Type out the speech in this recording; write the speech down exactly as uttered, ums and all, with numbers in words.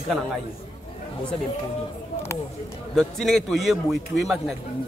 Grand na ngai, boza bempoli. Donc ti ndenge toye boye, toyemaki na.